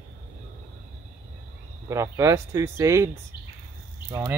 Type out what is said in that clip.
We've got our first two seeds going